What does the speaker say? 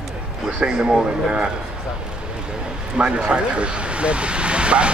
We're seeing them all in manufacturers.